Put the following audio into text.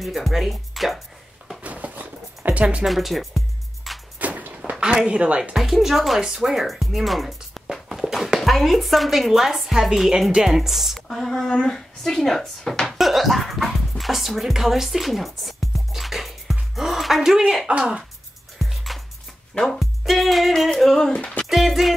Here we go. Ready? Go. Attempt number 2. I hit a light. I can juggle, I swear. Give me a moment. I need something less heavy and dense. Sticky notes. Assorted color sticky notes. I'm doing it! Nope.